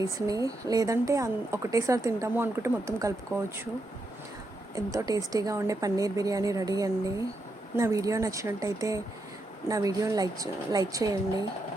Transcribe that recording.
రైస్ని. లేదంటే ఒకటేసారి తింటాము అనుకుంటే మొత్తం కలుపుకోవచ్చు. ఎంతో టేస్టీగా ఉండే పన్నీర్ బిర్యానీ రెడీ అండి. నా వీడియో నచ్చినట్టయితే నా వీడియోని లైక్ చేయండి.